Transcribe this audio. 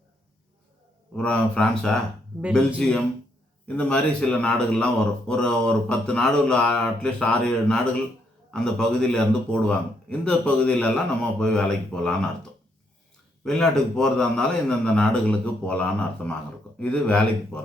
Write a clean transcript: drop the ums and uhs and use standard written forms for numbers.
அப்புறம் ஃப்ரான்ஸா, பெல்ஜியம், இந்த மாதிரி சில நாடுகள்லாம் வரும். ஒரு ஒரு 10 நாடுகள், அட்லீஸ்ட் 6-7 நாடுகள் அந்த பகுதியிலேருந்து போடுவாங்க. இந்த பகுதியிலெல்லாம் நம்ம போய் வேலைக்கு போகலான்னு அர்த்தம். வெளிநாட்டுக்கு போகிறதா இருந்தாலும் இந்தந்த நாடுகளுக்கு போகலான்னு அர்த்தமாக இருக்கும். இது வேலைக்கு போகிறது.